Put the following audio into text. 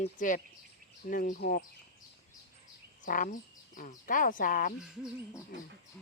17 16 3 93.